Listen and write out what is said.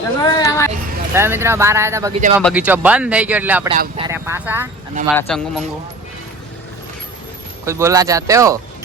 તો મિત્રો, બહાર આવ્યા હતા બગીચામાં, બગીચો બંધ થઈ ગયો એટલે આપણે આવતા રહ્યા પાછા. અને અમારા ચંગુ મંગુ, कुछ बोलना चाहते हो?